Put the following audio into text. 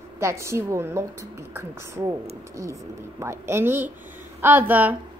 that she will not be controlled easily by any other.